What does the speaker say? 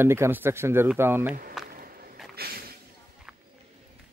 అన్ని కన్స్ట్రక్షన్ జరుగుతూ ఉన్నాయి.